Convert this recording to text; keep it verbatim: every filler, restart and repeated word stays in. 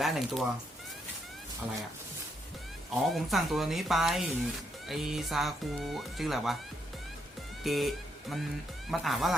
และหนึ่งตัว อะไรอ่ะ อ๋อ ผมสั่งตัวนี้ไป ไอซาคูชื่ออะไรวะ เกมันมันอ่านว่าอะไร